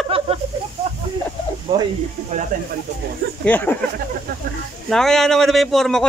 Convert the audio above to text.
Boy, wala tayong pantubos. Nakakaya naman na yung forma ko.